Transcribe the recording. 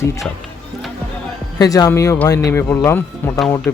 Truck. এই যে আমিও ভাই নেমে পড়লাম। মোটামুটি।